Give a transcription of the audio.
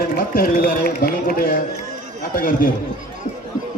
ಮತ್ತೆ ಹಿಡಿದಿದ್ದಾರೆ ಬಾಗಲಕೋಟೆಯ ಆಟಗಾರ್ತಿಯರು.